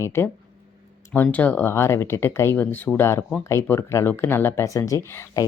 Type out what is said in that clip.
கொஞ்சம் ஆற விட்டுட்டு கை வந்து சூடாக இருக்கும், கை பொறுக்கிற அளவுக்கு நல்லா பிசைஞ்சு.